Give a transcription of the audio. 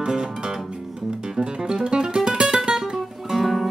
(no speech)